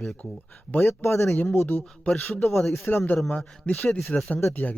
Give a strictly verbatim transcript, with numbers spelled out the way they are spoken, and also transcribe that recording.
ಬೇಕು. ಭಯೋತ್ಪಾದನೆ ಎಂಬುದು ಪರಿಶುದ್ಧವಾದ ಇಸ್ಲಾಂ ಧರ್ಮ ನಿಷೇಧಿಸಿದ ಸಂಗತಿಯಾಗಿದೆ.